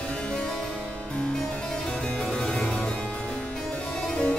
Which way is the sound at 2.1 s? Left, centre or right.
Centre.